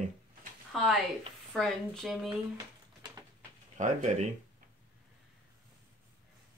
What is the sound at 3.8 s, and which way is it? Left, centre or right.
Speech, right.